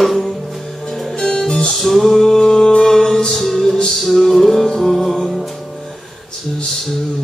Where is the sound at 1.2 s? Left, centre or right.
Centre.